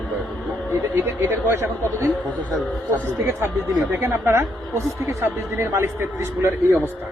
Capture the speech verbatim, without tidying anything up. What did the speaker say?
এটা এটা এটার বয়স এখন কতদিন? পঁচিশ থেকে ছাব্বিশ দিনের। দেখেন আপনারা, পঁচিশ থেকে ছাব্বিশ দিনের মালিক তেত্রিশ মূলের এই অবস্থা।